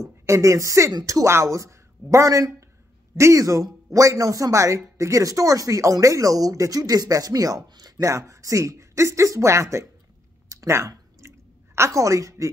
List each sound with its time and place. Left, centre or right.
0.0 s a woman's voice: right
8.0 s speech: right
10.5 s a sound: right
10.9 s chewing: right